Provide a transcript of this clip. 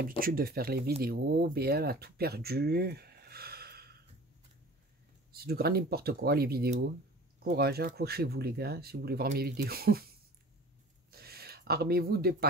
L'habitude de faire les vidéos, BL a tout perdu. C'est du grand n'importe quoi les vidéos. Courage, accrochez-vous les gars, si vous voulez voir mes vidéos. Armez-vous de